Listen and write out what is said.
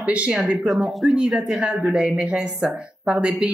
Empêcher un déploiement unilatéral de la MRS par des pays.